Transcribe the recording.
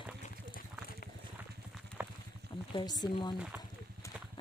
Ang persimmon.